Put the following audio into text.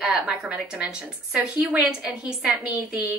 Micrometic Dimensions. So he went and he sent me the